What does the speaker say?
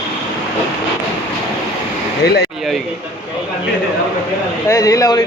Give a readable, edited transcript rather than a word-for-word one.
જઈલા આવી ગઈ. એ જઈલા ઓલી.